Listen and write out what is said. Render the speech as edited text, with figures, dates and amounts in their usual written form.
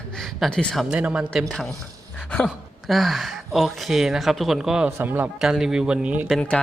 ด่านที่ 3 ได้น้ำมันเต็มถัง โอเคนะครับ ทุกคนก็สำหรับการรีวิววันนี้เป็นการ